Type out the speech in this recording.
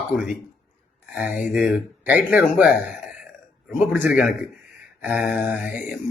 வாக்குறுதி. இது டைட்டிலே ரொம்ப ரொம்ப பிடிச்சிருக்கு எனக்கு.